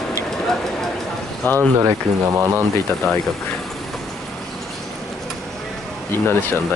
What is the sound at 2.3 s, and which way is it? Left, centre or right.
Speech, right.